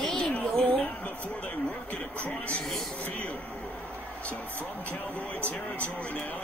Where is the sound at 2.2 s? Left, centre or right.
Left.